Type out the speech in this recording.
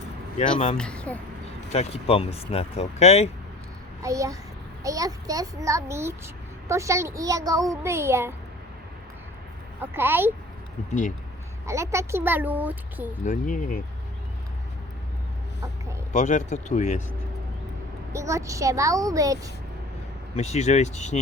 Ja mam taki pomysł na to, ok? A ja chcę zrobić pożar i ja go umyję. Okej? Nie. Ale taki malutki. No nie. Okej. Pożar to tu jest. I go trzeba umyć. Myślisz, że jest ciśnienie?